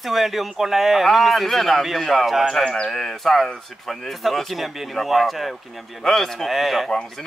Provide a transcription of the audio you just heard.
Si wewe ndio mko na yeye, mimi siwezi mwambia muachane. Na yeye. Sasa si tufanye hivi. Sasa ukiniambia ni muache, ukiniambia ni Wewe sikukuja kwangu.